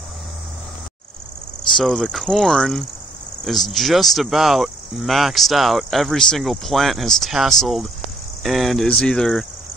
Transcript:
So the corn is just about maxed out. Every single plant has tasseled and is either